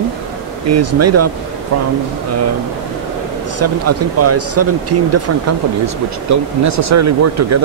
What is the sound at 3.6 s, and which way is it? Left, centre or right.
Speech, right.